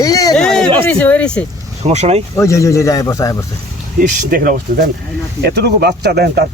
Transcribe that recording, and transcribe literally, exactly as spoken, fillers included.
এই বেরিয়েছে বেরিয়েছে। সমস্যা নাই। ওই যে যে যে যায় বসে আয় বসে। ইস, দেখেন অবস্থা, দেখেন এতটুকু বাচ্চা, দেখেন তার।